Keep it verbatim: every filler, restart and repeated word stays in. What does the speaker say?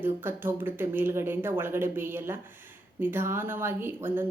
ಇದು ಕತ್ತು ಹೋಗ್ಬಿಡುತ್ತೆ ಮೇಲ್ಗಡೆಯಿಂದ, ಒಳಗಡೆ ಬೇಯಲ್ಲ. ನಿಧಾನವಾಗಿ ಒಂದೊಂದು.